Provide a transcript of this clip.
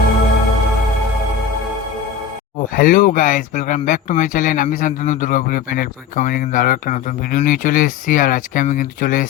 O hello guys, welcome back to my channel. আমি শান্তনু, দুর্গাপুজো প্যান্ডেল পরীক্ষা মানে কিন্তু আরও একটা নতুন ভিডিও নিয়ে চলে এসেছি। আর আজকে আমি কিন্তু চলে এসেছি।